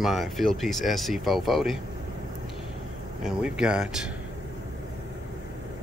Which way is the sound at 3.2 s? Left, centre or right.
Centre.